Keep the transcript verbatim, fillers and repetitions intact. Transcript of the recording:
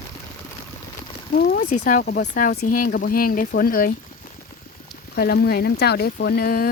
โอ้ยสิเศร้าก็บ่เศร้าสิแห้งก็บ่แห้งได้ฝนเอ้ย ข่อยละเมื่อยน้ำเจ้าได้ฝนเอ้